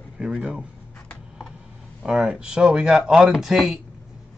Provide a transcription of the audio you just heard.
Here we go. All right, so we got Auden Tate.